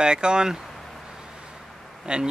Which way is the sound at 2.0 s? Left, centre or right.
Centre.